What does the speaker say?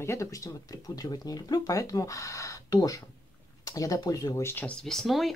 Я, допустим, вот припудривать не люблю, поэтому тоже я допользую его сейчас весной.